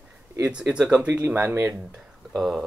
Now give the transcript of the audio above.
It's a completely man-made.